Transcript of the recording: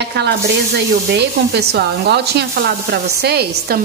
A calabresa e o bacon, pessoal, igual eu tinha falado pra vocês, também.